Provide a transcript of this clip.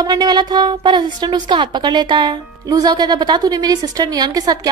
मारने वाला था, पर असिस्टेंट उसका हाथ पकड़ लेता है। लूजाओ कहता है, बता तूने मेरी सिस्टर नियान के साथ क्या।